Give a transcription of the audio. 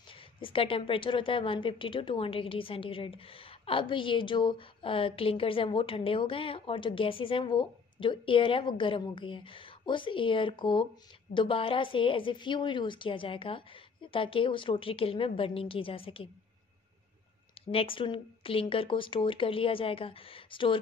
इसका टेम्परेचर होता है 150 to 200 degree centigrade. अब ये जो क्लिंकर्स हैं वो ठंडे हो गए हैं और जो गैसेस हैं वो जो एयर है वो गर्म हो गई है। उस एयर को दोबारा से as a fuel use किया जाएगा ताकि उस रोटरी किल में बर्निंग की जा सके। नेक्स्ट उन क्लिंकर को स्टोर कर लिया जाएगा। स्टोर।